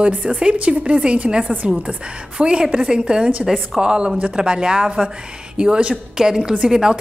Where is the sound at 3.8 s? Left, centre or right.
Right.